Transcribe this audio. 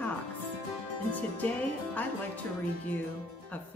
Cox, and today I'd like to read you a